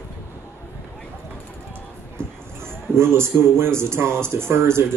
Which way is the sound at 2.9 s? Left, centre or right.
Right.